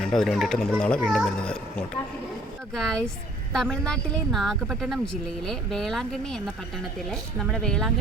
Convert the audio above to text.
അതിന് വേണ്ടിയിട്ട് നമ്മൾ നാളെ വീണ്ടും വരുന്നത് ഇങ്ങോട്ട്. ഗൈസ്, തമിഴ്നാട്ടിലെ നാഗപട്ടണം ജില്ലയിലെ വേളാങ്കണ്ണി എന്ന പട്ടണത്തിലെ നമ്മുടെ വേളാങ്കണ്ണി.